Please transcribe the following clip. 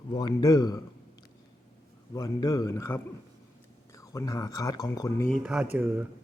Wonder Wonder นะครับ ค้นหาคลาสของคนนี้ถ้าเจอ